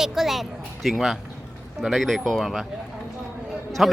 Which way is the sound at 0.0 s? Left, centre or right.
Centre.